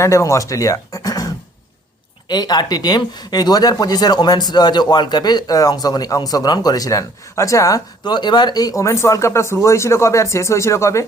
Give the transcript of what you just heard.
এবং অস্ট্রেলিয়া। এই আটটি টিম এই 2025-এর ওমেন্স ওয়ার্ল্ড কাপে অংশগ্রহণ করেছিলেন। আচ্ছা, তো এবার এই ওমেন্স ওয়ার্ল্ড কাপটা শুরু হয়েছিল কবে আর শেষ হয়েছিল কবে?